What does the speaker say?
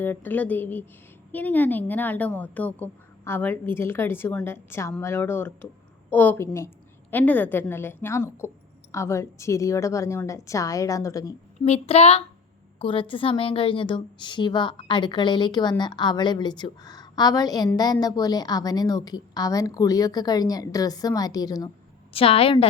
കേട്ടല്ലോ ദേവി, ഇനി ഞാൻ എങ്ങനെ ആളുടെ മുഖത്ത് നോക്കും? അവൾ വിരൽ കടിച്ചുകൊണ്ട് ചമ്മലോടെ ഓർത്തു. ഓ പിന്നെ, എന്റെ ദത്തേട്ടനല്ലേ, ഞാൻ നോക്കും. അവൾ ചിരിയോടെ പറഞ്ഞുകൊണ്ട് ചായ ഇടാൻ തുടങ്ങി. മിത്ര! കുറച്ചു സമയം കഴിഞ്ഞതും ശിവ അടുക്കളയിലേക്ക് വന്ന് അവളെ വിളിച്ചു. അവൾ എന്താ എന്ന പോലെ അവനെ നോക്കി. അവൻ കുളിയൊക്കെ കഴിഞ്ഞ് ഡ്രസ്സ് മാറ്റിയിരുന്നു. ചായ.